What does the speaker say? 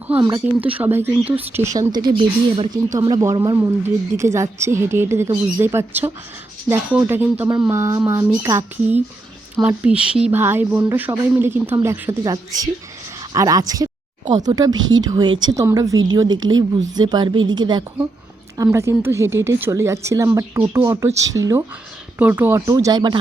আমরা কিন্তু সবাই কিন্তু স্টেশন থেকে বেরিয়ে এবার কিন্তু আমরা বড়মার মন্দিরের দিকে যাচ্ছি হেঁটে হেঁটে, দেখে বুঝতেই পারছো। দেখো ওটা কিন্তু আমার মা, মামি, কাকি, আমার পিসি, ভাই, বোনরা সবাই মিলে কিন্তু আমরা একসাথে যাচ্ছি। আর আজকে কতটা ভিড় হয়েছে তোমরা ভিডিও দেখলেই বুঝতে পারবে। এদিকে দেখো আমরা কিন্তু হেঁটে হেঁটে চলে যাচ্ছিলাম, but Toto auto ছিল, টোটো অটো যায়, বাট।